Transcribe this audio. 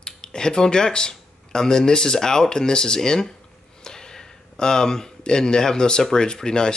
Headphone jacks, and then this is out and this is in. And having those separated is pretty nice.